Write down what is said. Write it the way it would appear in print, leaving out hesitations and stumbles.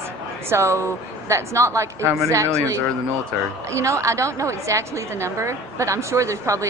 So that's not like How many millions are in the military? You know, I don't know exactly the number, but I'm sure there's probably